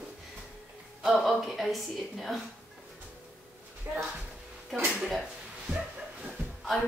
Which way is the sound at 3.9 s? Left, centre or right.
Right.